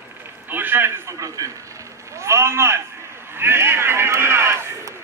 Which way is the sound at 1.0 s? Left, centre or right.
Right.